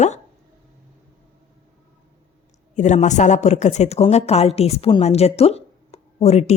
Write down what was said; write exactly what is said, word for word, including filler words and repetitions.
இதில் மசாலா பொருட்கள் சேர்த்துக்கோங்க. கால் டீஸ்பூன் மஞ்சத்தூள், ஒரு டீ.